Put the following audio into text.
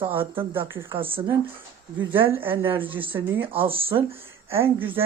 Saatin dakikasının güzel enerjisini alsın. En güzel.